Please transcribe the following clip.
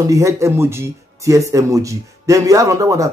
On the head emoji, tears emoji. Then we have another one that